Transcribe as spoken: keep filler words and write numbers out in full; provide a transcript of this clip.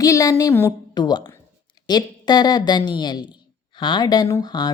ಮುಗಿಲನೆ ಮುಟ್ಟುವ ಎತ್ತರ ದನಿಯಲಿ ಹಾಡನು.